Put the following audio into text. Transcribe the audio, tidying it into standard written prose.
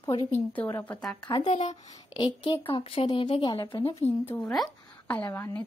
පොඩි පින්තූර පොතක් හදලා එක් එක් අක්ෂරයට ගැලපෙන පින්තූර අලවන්න.